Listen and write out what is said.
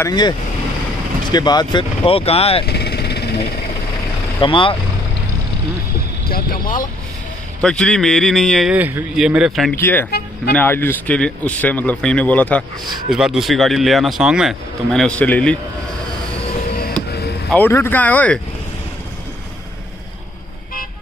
करेंगे उसके बाद फिर। ओ कहाँ है? नहीं कमाल, क्या कमाल। तो एक्चुअली मेरी नहीं है ये मेरे फ्रेंड की है। मैंने आज ली उसके लिए, उससे मतलब फ़हीम ने बोला था इस बार दूसरी गाड़ी ले आना सॉन्ग में, तो मैंने उससे ले ली। आउटफिट कहाँ है ओए?